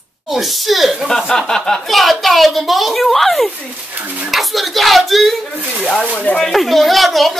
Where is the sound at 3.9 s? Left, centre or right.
Right.